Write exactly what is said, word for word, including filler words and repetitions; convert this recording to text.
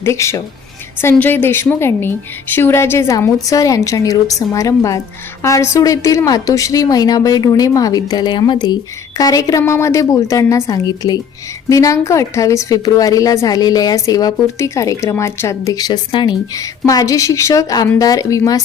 अध्यक्ष संजय देशमुख यांनी शिवराजे जामोद सर यांच्या निरोप समारंभात आरसूड येथील मातोश्री मैनाबाई ढोणे महाविद्यालयामध्ये कार्यक्रमामध्ये बोलताना सांगितले. दिनांक अठ्ठावीस फेब्रुवारीला झालेल्या या सेवापूर्ती कार्यक्रमाच्या अध्यक्षस्थानी माजी शिक्षक आमदार विमा.